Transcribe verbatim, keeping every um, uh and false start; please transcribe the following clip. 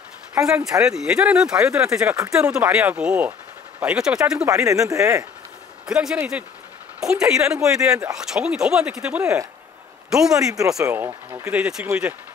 항상 잘해야 돼. 예전에는 바이어들한테 제가 극대노도 많이 하고 막 이것저것 짜증도 많이 냈는데 그 당시에는 이제 혼자 일하는 거에 대한 아, 적응이 너무 안 됐기 때문에 너무 많이 힘들었어요. 어, 근데 이제 지금은 이제.